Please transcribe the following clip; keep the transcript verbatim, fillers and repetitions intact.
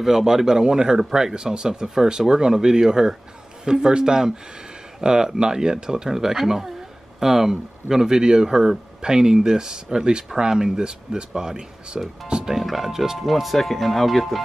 Body, but I wanted her to practice on something first, so we're gonna video her the first time. Uh, not yet until I turn the vacuum on. Um, I'm gonna video her painting this, or at least priming this, this body. So stand by just one second and I'll get the